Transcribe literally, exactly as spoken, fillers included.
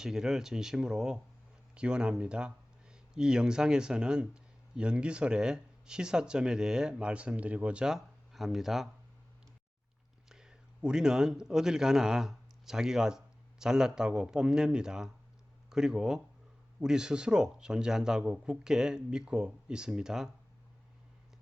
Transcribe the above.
시기를 진심으로 기원합니다. 이 영상에서는 연기설의 시사점에 대해 말씀드리고자 합니다. 우리는 어딜 가나 자기가 잘났다고 뽐냅니다. 그리고 우리 스스로 존재한다고 굳게 믿고 있습니다.